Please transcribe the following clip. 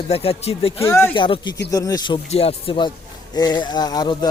দেখাচ্ছি, দেখি এইদিকে আরো কি কি ধরনের সবজি আসছে বা আরো।